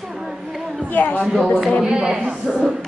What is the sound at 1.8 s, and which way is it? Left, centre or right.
Speech, centre.